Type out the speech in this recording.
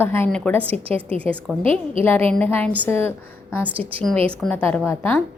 హ్యాండ్ని కూడా స్టిచ్ చేసి తీసేసుకోండి. ఇలా రెండు హ్యాండ్స్ స్టిచ్చింగ్ వేసుకున్న తర్వాత.